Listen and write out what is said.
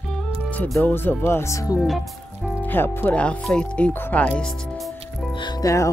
To those of us who have put our faith in Christ. Now,